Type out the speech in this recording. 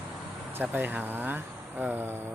จะไปหา